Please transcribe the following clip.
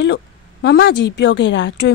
လို့မမကြီးပြောခဲ့တာတွေး